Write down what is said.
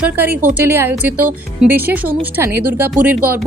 বেসরকারি হোটেলে আয়োজিত বিশেষ অনুষ্ঠানে দুর্গাপুরের গর্ব।